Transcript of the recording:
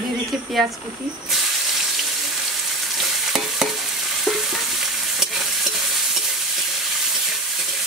দিয়ে দিচ্ছি পেঁয়াজ কুচি।